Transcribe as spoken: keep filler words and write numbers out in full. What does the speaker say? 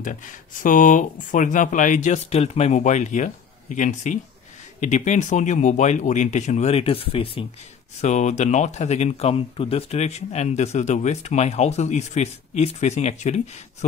That. So for example, I just tilt my mobile here. You can see it depends on your mobile orientation where it is facing. So the north has again come to this direction, and this is the west. My house is east face, east facing actually. So